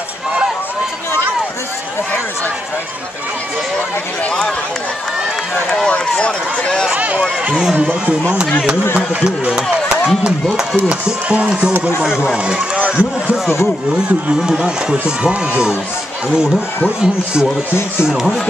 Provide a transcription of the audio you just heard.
The hair is like driving me crazy. And we'd like to remind you that in the cafeteria, you can vote for the Sick Fund Celebrate My Drive. You will click the vote will enter you in tonight for some prizes, and it will help Clayton High School have a chance to win $100,000.